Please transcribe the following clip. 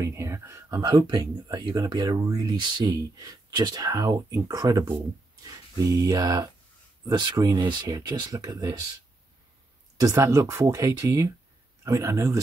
Here. I'm hoping that you're going to be able to really see just how incredible the screen is here. Just look at this. Does that look 4K to you? I mean, I know the